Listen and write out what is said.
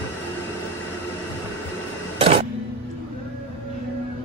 (no speech)